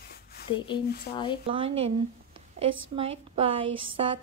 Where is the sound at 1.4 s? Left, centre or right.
Centre.